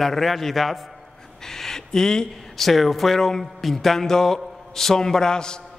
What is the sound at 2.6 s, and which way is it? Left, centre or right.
Speech, centre.